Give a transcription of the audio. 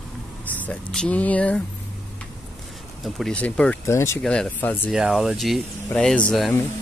Setinha. Então por isso é importante, galera, fazer a aula de pré-exame.